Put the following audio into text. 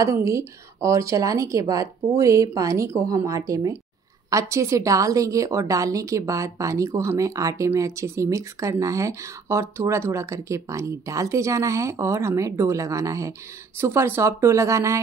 दूंगी और चलाने के बाद पूरे पानी को हम आटे में अच्छे से डाल देंगे और डालने के बाद पानी को हमें आटे में अच्छे से मिक्स करना है और थोड़ा थोड़ा करके पानी डालते जाना है और हमें डो लगाना है। Super soft dough लगाना है।